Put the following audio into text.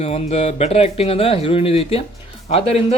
ಒಂದು better acting ಅಂದ್ರೆ heroine ಐತಿ. ಆದ್ದರಿಂದ.